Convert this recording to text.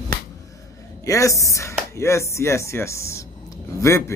Yes. Vipi?